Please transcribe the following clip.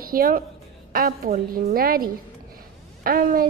Legión Apollinaris. A.